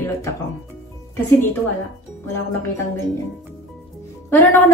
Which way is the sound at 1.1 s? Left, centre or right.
Centre.